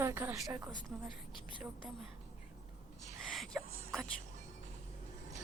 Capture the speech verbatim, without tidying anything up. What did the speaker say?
Arkadaşlar kostümleri kimse yok değil mi? Ya kaç.